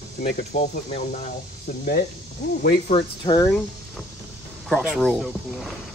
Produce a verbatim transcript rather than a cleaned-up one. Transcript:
To make a twelve foot male Nile submit, wait for its turn, cross rule. That's So cool.